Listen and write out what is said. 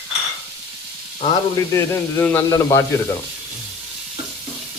6 ഉള്ളി ഇട്ട് കഴിഞ്ഞാൽ ഇത് നല്ലോണം വാട്ടിയെടുക്കണം.